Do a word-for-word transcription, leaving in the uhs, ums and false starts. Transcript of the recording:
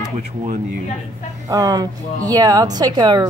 Which one you? Um, yeah, I'll take a.